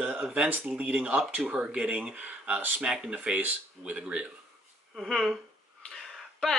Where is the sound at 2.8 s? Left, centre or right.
Centre.